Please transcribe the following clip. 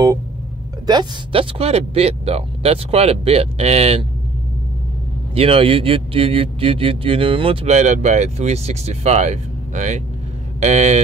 That's quite a bit, though. That's quite a bit. And you know, you multiply that by 365, right? And